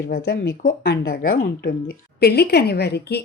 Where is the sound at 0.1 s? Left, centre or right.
Left.